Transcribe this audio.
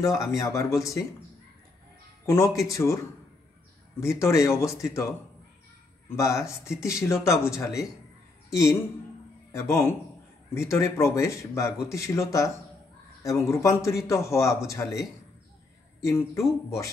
আমি আবার বলছি, কোনো কিছুর ভিতরে অবস্থিত বা স্থিতিশীলতা বোঝালে ইন এবং ভিতরে প্রবেশ বা গতিশীলতা এবং রূপান্তরিত হওয়া বোঝালে ইনটু বসে।